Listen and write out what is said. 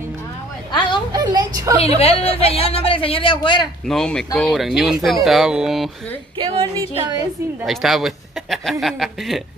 Ah, no, el lecho. Gilberto, el señor, nombre del señor de afuera. No me cobran ni un centavo. Qué bonita vecindad. Ahí está, pues.